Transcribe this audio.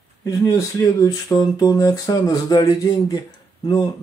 Из нее следует, что Антон и Оксана сдали деньги, но